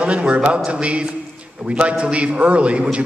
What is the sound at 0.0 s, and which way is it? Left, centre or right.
A man's voice, right.